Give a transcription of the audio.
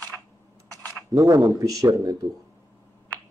Ну вон он, пещерный дух.